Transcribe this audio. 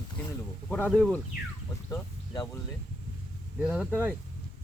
কিনে নেবো। কটা দিবি বল? ওই তো যা বললে। 1500 টাকায়।